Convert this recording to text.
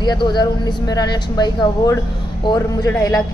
दिया 2019 में रानी लक्ष्मीबाई का अवार्ड और मुझे 2.5 लाख।